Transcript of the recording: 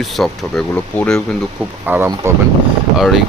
Soft হবে, এগুলো পরেও কিন্তু খুব আরাম পাবেন। আর এই